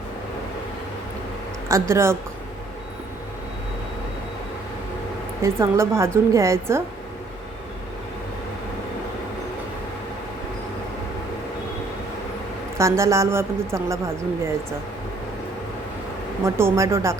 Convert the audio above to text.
अद्रक हे चांगलं भाजून घ्यायचं. कांदा लाल व्हायपर्यंत चांगला भाजून घ्यायचा. मग टोमॅटो टाकायचा.